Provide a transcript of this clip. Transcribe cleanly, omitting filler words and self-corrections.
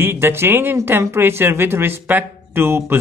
The change in temperature with respect to